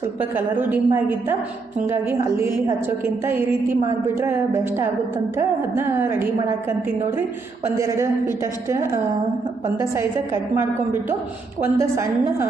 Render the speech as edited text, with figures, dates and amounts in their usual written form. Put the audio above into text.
ಸ್ವಲ್ಪ colour dim ಆಗಿತ್ತ, ಹಾಗಾಗಿ ಅಲ್ಲಿ ಇಲ್ಲಿ ಹಚ್ಚೋಕ್ಕಿಂತ ಈ ರೀತಿ ಮಾಡಿಬಿಟ್ರೆ ಬೆಸ್ಟ್ ಆಗುತ್ತಂತ ಅದನ್ನ ರೆಡಿ ಮಾಡಾಕಂತೀನಿ ನೋಡಿರಿ. ಒಂದೆರಡು ಫೀಟಷ್ಟು ಒಂದೇ ಸೈಜ ಕಟ್ ಮಾಡ್ಕೊಂಬಿಟ್ಟು ಒಂದು ಸಣ್ಣ.